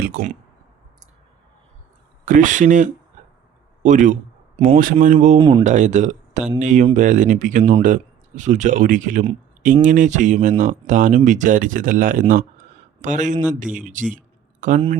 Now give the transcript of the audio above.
നിൽക്കും. കൃഷിന് ഒരു മോശമനുഭവം ഉണ്ടായത് തന്നെയും വേദനിപ്പിക്കുന്നുണ്ട്. സുജ ഒരിക്കലും ഇങ്ങനെ ചെയ്യുമെന്ന് താനും വിചാരിച്ചതല്ല എന്ന് പറയുന്ന ദേവ്ജി കൺമണി.